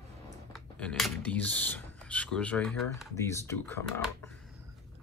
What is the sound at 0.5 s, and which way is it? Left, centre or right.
Speech, centre.